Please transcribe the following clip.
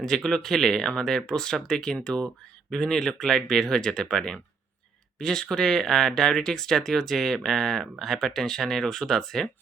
যেগুলো খেলে আমাদের প্রস্রাব দিয়ে কিন্তু বিভিন্ন ইলেকট্রোলাইট বের হয়ে যেতে পারে। বিশেষ করে ডায়ুরেটিক্স জাতীয় যে হাইপারটেনশনের ওষুধ আছে।